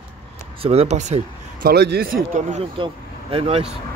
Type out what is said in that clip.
Semana passa aí. Falou disso, tamo juntão. É nóis.